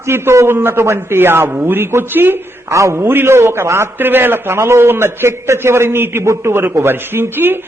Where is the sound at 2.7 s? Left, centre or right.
Right.